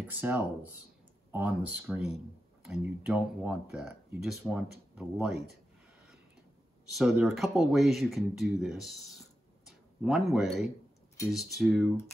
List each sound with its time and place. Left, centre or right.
0.1 s speech: centre
6.9 s speech: centre